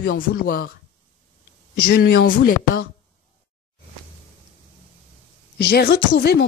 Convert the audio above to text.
Lui en vouloir. Je ne lui en voulais pas. J'ai retrouvé mon